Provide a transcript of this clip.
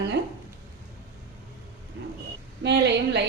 மேலேயும்.